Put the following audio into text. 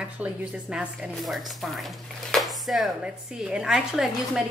Actually use this mask and it works fine. So let's see. And actually I've used